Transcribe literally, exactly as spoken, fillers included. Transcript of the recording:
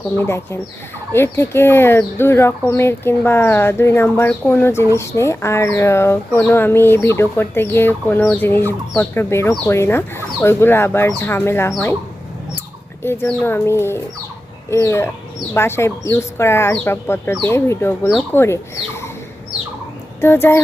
এরকমই দেখেন, এর থেকে দুই রকমের কিংবা দুই নাম্বার কোনো জিনিস নেই। আর কোনো আমি ভিডিও করতে গিয়ে কোনো জিনিসপত্র বেরও করি না, ওইগুলো আবার ঝামেলা হয়। এই জন্য আমি এ বাসায় ইউজ করার আসবাবপত্র দিয়ে ভিডিওগুলো করি। তো যাই।